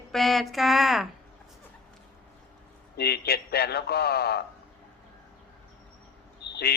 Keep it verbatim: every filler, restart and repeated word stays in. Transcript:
แปดค่ะ สี่เจ็ดแปดแล้วก็ สี่